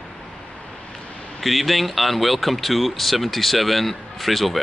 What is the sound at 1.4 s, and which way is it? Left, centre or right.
Speech, centre.